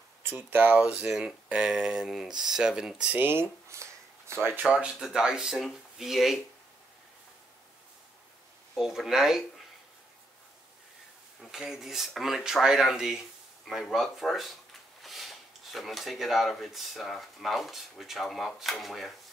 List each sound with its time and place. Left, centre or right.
0.2 s speech: right
0.7 s speech: centre
3.2 s speech: right
4.6 s speech: centre
8.7 s speech: centre
11.5 s speech: centre